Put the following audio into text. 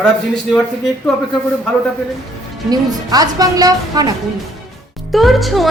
খারাপ জিনিস নেওয়ার থেকে একটু অপেক্ষা করে ভালোটা পেলেন। নিউজ আজ বাংলা, খানাকুল। তোর ছোঁয়া।